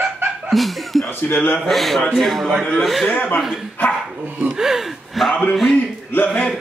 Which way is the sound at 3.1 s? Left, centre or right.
Left.